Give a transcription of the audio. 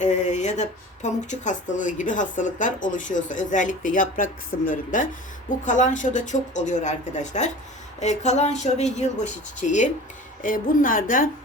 Ya da pamukçuk hastalığı gibi hastalıklar oluşuyorsa özellikle yaprak kısımlarında bu kalanşoda çok oluyor arkadaşlar. Kalanşo ve yılbaşı çiçeği bunlar da.